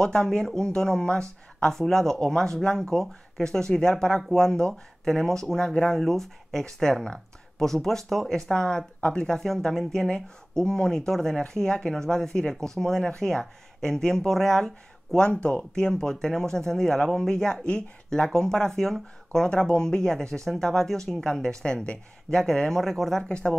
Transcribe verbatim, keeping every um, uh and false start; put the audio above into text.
O también un tono más azulado o más blanco, que esto es ideal para cuando tenemos una gran luz externa. Por supuesto, esta aplicación también tiene un monitor de energía que nos va a decir el consumo de energía en tiempo real, cuánto tiempo tenemos encendida la bombilla y la comparación con otra bombilla de sesenta vatios incandescente, ya que debemos recordar que esta